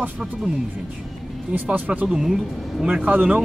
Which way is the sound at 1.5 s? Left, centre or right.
Right.